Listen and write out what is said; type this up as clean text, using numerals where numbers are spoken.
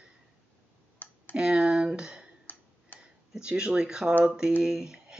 And it's usually called the